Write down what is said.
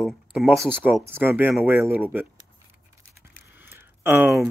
The muscle sculpt is going to be in the way a little bit.